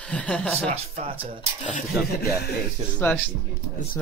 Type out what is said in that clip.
Slash fatter. That's the jump. Yeah, it is going to Slash. It's